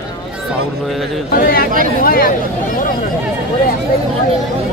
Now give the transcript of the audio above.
Foul হয়ে গেছে।